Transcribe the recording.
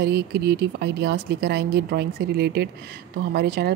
Creative ideas लेकर आएंगे drawing से रिलेटेड। तो हमारे चैनल।